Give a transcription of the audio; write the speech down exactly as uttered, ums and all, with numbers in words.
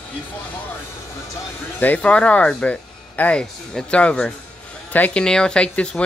They fought hard, but hey, it's over. Take a kneel, take this win.